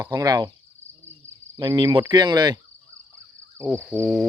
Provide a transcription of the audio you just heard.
ของเรา ไม่มีหมดเกลี้ยงเลย โอ้โห